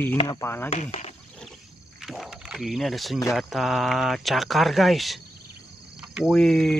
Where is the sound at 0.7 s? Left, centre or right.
Left.